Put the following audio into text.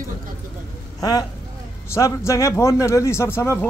हैं, सब जगह फोन ने ले ली, सब समय फोन।